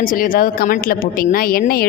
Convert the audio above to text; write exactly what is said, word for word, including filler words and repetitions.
சொல்லி ஏதாவது கமெண்ட்டில் போட்டிங்கன்னா என்ன.